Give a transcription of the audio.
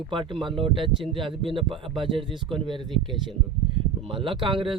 Party మళ్ళీ ఒకటి వచ్చింది, అది భిన్న బడ్జెట్ తీసుకొని వేరే దిక్కేసిండ్రు. ఇప్పుడు మళ్ళీ కాంగ్రెస్.